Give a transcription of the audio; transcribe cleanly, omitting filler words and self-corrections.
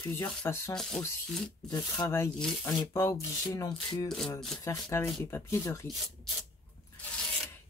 Plusieurs façons aussi de travailler. On n'est pas obligé non plus de faire qu'avec des papiers de riz.